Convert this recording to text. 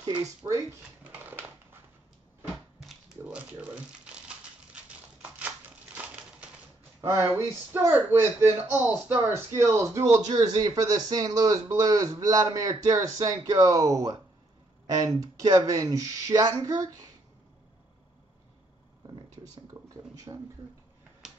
Case break. Good luck here, everybody. All right, we start with an All-Star Skills dual jersey for the St. Louis Blues, Vladimir Tarasenko and Kevin Shattenkirk. Vladimir Tarasenko, Kevin Shattenkirk.